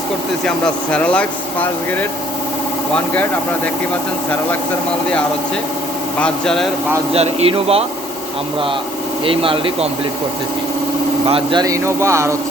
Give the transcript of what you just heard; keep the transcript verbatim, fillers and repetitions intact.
করতেছি আমরা স্যারালাক্স first grade one grade. আপনারা দেখতেই পাচ্ছেন স্যারালাক্সের মাল দিয়ে, আর হচ্ছে বাজারের বাজার ইনোভা আমরা এই মালটি কমপ্লিট করতেছি, বাজার ইনোভা আর হচ্ছে।